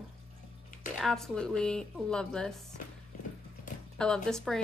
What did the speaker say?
I absolutely love this. I love this brand.